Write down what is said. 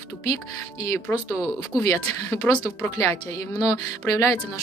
В тупік і просто в кювет, просто в прокляття. І воно проявляється в нашому.